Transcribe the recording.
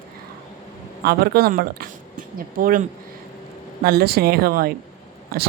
അവർക്ക് നമ്മൾ എപ്പോഴും നല്ല സ്നേഹമായും.